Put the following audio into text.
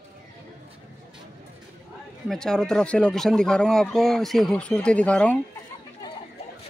मैं चारों तरफ से लोकेशन दिखा रहा हूँ आपको, इसकी खूबसूरती दिखा रहा हूँ।